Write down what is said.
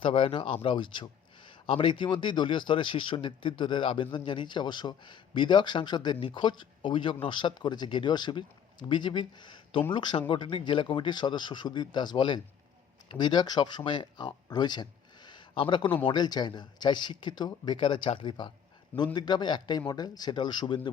বাস্তবায়নে আমরাও ইচ্ছুক। আমরা ইতিমধ্যেই দলীয় স্তরের শীর্ষ নেতৃত্বদের আবেদন জানিয়েছি। অবশ্য বিধায়ক সাংসদদের নিখোঁজ অভিযোগ নস্যাৎ করেছে গেরুয়া শিবির। বিজেপির তমলুক সাংগঠনিক জেলা কমিটির সদস্য সুদীপ দাস বলেন, বিধায়ক সবসময় রয়েছেন। আমরা কোনো মডেল চাই না, চাই শিক্ষিত বেকাররা চাকরি পাক। নন্দীগ্রামে একটাই মডেল, সেটা হলো শুভেন্দু।